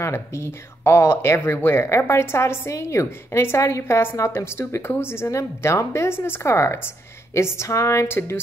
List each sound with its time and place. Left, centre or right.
0.0 s speech: left